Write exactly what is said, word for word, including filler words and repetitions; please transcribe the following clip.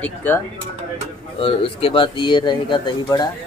टिक्का और उसके बाद ये रहेगा दही बड़ा।